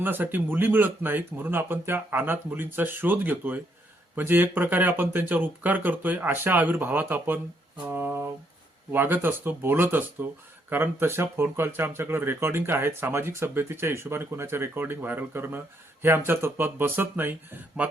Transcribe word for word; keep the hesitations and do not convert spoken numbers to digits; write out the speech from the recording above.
लग्नासाठी मुली मिळत नाहीत म्हणून आपण त्या अनाथ मुलींचा शोध घेतोय, म्हणजे एक प्रकारे आपण त्यांच्यावर उपकार करतोय अशा आविर्भावात आपण अं, वागत असतो, बोलत असतो. कारण तशा फोन कॉलच्या आमच्याकडे रेकॉर्डिंग आहेत. सामाजिक सभ्यतेच्या हिशोबाने कुणाच्या रेकॉर्डिंग व्हायरल करणं हे आमच्या तत्वात बसत नाही. मात्र.